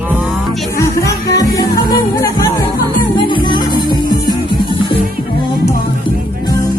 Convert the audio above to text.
คณะกรรมการเตรียมข้าวนึ่งไว้นะคะ เตรียมข้าวนึ่งไว้นะคะ